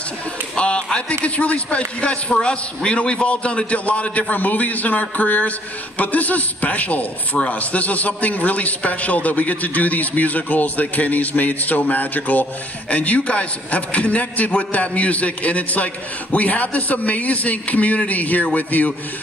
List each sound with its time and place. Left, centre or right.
0.6 s a man's voice: centre